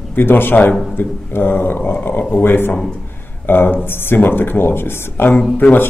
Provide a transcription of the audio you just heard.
We don't shy away from similar technologies. I'm pretty much